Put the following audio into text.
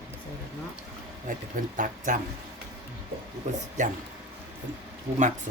ใส่แล้วเนาะ ไว้แต่เพิ่นตักจ้ำ ผู้เพิ่นสิจ้ำ เพิ่นผู้มัก